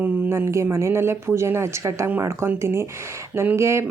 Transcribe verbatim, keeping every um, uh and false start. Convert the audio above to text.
ನನಗೆ ಮನೆಯಲ್ಲೇ ಪೂಜೆನ ಅಚ್ಚುಕಟ್ಟಾಗಿ ಮಾಡ್ಕೊತೀನಿ. ನನಗೆ.